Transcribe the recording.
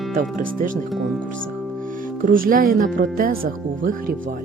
та в престижних конкурсах. Кружляє на протезах у вихрі.